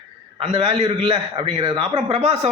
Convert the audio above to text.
அந்த வேல்யூ இருக்குல்ல அப்படிங்கிறது தான். அப்புறம் பிரபாஸ்.